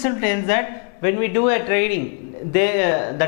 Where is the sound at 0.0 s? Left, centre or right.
Centre.